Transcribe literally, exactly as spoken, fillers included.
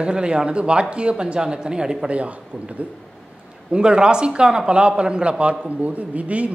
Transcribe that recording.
கிரகநிலையானது வாக்கிய பஞ்சாங்கத்தினை அடிப்படையாக கொண்டது. உங்கள் ராசிக்கான பலாபலன்களை பார்க்கும்போது விதி.